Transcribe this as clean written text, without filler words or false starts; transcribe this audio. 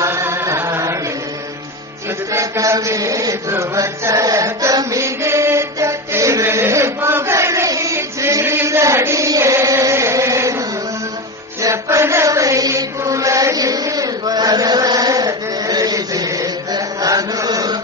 சித்திரகவி துருவச்சத்தமிகேட்ட திருப்புகழை சிறிதடியே செப்பனவை குலகில் பரவ அனு.